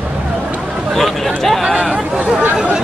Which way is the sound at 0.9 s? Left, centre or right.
Centre.